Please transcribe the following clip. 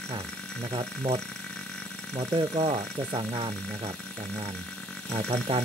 นะครับหมด มอเตอร์ก็จะสั่งงานนะครับสั่งงาน ทำการ